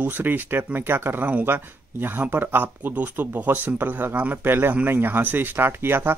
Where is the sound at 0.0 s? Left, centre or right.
Right.